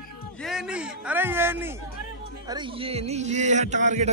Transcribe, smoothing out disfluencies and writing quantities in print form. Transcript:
ये नहीं, अरे ये नहीं, अरे ये नहीं, ये है टारगेट।